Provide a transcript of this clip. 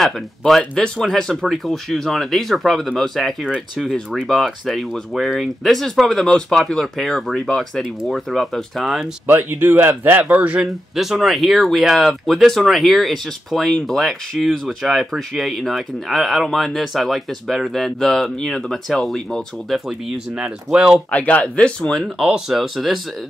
Happened. But this one has some pretty cool shoes on it. These are probably the most accurate to his Reeboks that he was wearing. This is probably the most popular pair of Reeboks that he wore throughout those times. But you do have that version. This one right here, we have, with this one right here, it's just plain black shoes, which I appreciate. You know, I don't mind this. I like this better than the, you know, the Mattel Elite mold, so we'll definitely be using that as well. I got this one also. So this